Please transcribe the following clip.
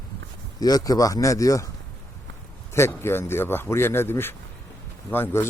Diyor ki bak ne diyor? Tek yön diyor. Bak buraya ne demiş? Lan gözü.